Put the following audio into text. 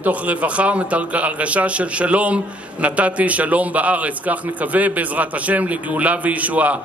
מתוך רווחה ומתוך הרגשה של שלום, נתתי שלום בארץ. כך נקווה בעזרת השם לגאולה וישועה.